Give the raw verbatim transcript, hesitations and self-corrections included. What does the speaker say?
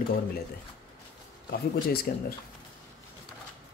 Cover मिले थे। काफ़ी कुछ है इसके अंदर।